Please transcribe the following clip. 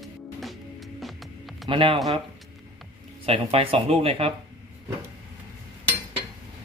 มะนาวครับ ใส่ลงไป2ลูกเลยครับ